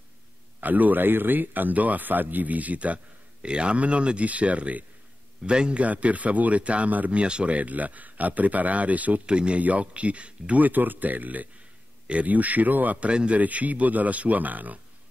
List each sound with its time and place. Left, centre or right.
0.6 s a man's voice: right
9.2 s a man's voice: centre